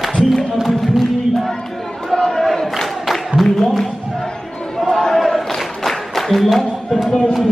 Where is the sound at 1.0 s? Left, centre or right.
Centre.